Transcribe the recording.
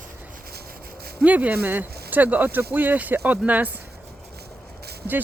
Nie wiemy, czego oczekuje się od nas.